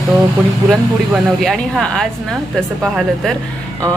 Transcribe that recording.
तो कोणी पुरणपोळी बनवली. आणि हा आज ना तसं पाहिलं तर.